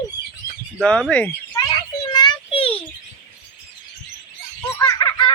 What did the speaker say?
Dami. Kaya si Monkey. Oh, ah, ah, ah.